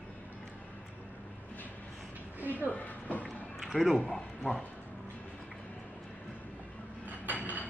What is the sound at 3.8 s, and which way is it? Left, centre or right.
Speech, centre.